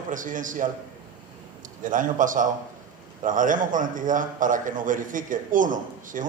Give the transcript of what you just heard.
Presidencial del año pasado, trabajaremos con la entidad para que nos verifique, uno, si es